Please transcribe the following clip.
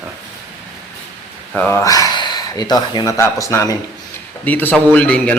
Ito yung natapos namin. Dito sa wall din, ganun.